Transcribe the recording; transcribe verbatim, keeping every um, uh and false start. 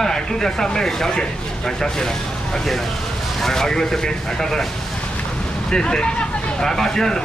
来，拄则上面小姐，来小姐来，小姐来，来，好一位这边，来大哥来，谢谢，来，把现在。